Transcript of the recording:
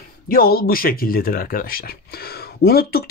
Yol bu şekildedir arkadaşlar. Unuttuk.